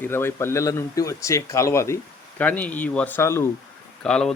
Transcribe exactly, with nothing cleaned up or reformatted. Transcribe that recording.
ఇరవై పల్లెల నుండి వచ్చే కాలువ అది. కానీ ఈ వర్షాలు కాలువ.